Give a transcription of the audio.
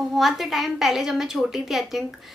बहुत टाइम पहले जब मैं छोटी थी, I think.